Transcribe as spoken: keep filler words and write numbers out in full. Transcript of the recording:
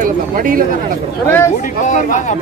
படியில தான் நடக்கிறோம்.